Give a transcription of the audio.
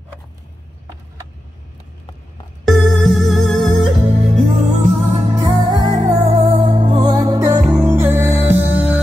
무엇하러 왔던가.